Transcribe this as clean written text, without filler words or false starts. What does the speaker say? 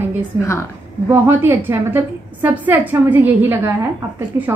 इसमें। हाँ, बहुत ही अच्छा है, मतलब सबसे अच्छा मुझे यही लगा है अब तक की।